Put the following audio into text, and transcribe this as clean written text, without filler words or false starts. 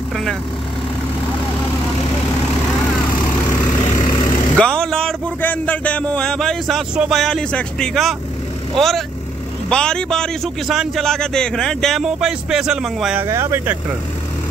ने। गांव लाडपुर के अंदर डेमो है भाई 742 XT का, और बारी बारी सु किसान चला के देख रहे हैं। डेमो पे स्पेशल मंगवाया गया भाई ट्रैक्टर।